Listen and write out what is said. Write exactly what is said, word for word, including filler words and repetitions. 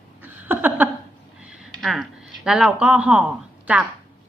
อ่ะ แล้วเราก็ห่อจับ